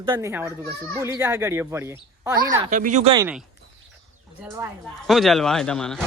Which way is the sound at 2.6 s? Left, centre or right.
Right.